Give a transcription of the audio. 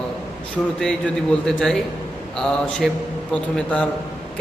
শুরুতেই যদি বলতে চাই, সে প্রথমে তার